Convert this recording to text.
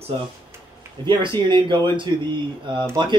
So if you ever see your name go into the bucket,